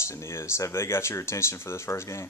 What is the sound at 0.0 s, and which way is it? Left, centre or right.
Speech, left.